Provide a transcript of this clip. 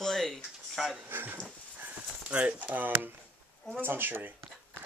Play. Try this. Alright, it's on Shuri.